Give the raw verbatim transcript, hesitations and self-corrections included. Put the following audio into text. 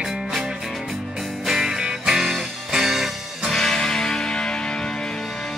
(no speech)